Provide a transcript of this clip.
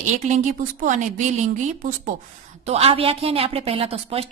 એકલિંગી પુષ્પો અને દ્વિલિંગી પુષ્પો. તો આ વ્યાખ્યાને આપણે પહેલા તો સ્પષ્ટ